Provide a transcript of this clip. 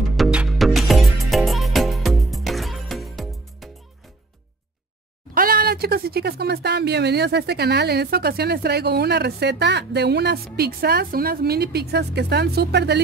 Hola, hola chicos y chicas, ¿cómo están? Bienvenidos a este canal. En esta ocasión les traigo una receta de unas pizzas, unas mini pizzas que están súper deliciosas.